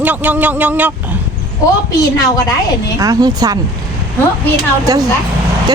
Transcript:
ยอกยอกยอกยอกยอก โอ้ปีนเอาก็ได้อันนี้ อ่ะฮือชัน เฮ้อปีนเอา เจ้า ได้